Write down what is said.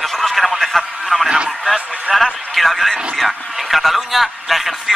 Nosotros queremos dejar de una manera muy clara que la violencia en Cataluña la ejerció.